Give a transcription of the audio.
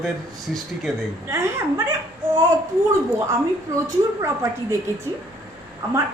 সৃষ্টিকে দেখব। হ্যাঁ, মানে অপূর্ব। আমি প্রচুর প্রপার্টি দেখেছি আমার।